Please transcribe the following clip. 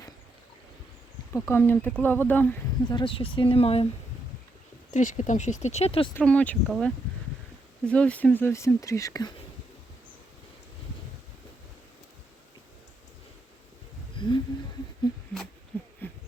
По камням текла вода, зараз щось її немає. Трішки там щось тече, то струмочок, але зовсім-зовсім трішки.